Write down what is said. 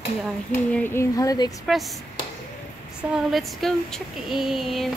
We are here in Holiday Express. So let's go check in.